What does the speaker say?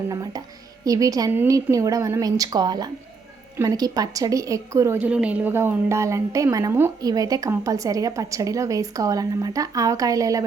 అన్నమాట. వీటన్నిటిని కూడా మనం ఎంచుకోవాలి. మనకి పచ్చడి ఎక్కువ రోజులు నిల్వగా ఉండాలంటే మనము ఇవైతే కంపల్సరీగా పచ్చడిలో వేసుకోవాలన్నమాట. ఆవకాయలు ఎలా.